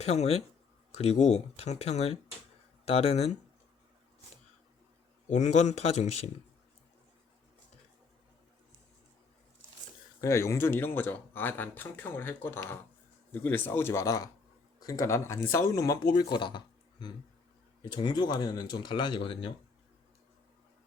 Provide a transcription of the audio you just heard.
그리고 탕평을 따르는 온건파 중심. 그러니까 영조는 이런 거죠. 아, 난 탕평을 할 거다. 너희들 싸우지 마라. 그러니까 난 안 싸울 놈만 뽑을 거다. 정조 가면은 좀 달라지거든요.